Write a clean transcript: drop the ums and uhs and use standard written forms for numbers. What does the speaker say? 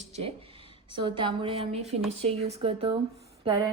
So त्यामुळे आम्ही फिनिशचे use करतो, कारण.